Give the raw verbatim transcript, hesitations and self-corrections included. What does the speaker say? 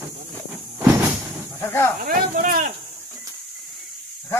Kha.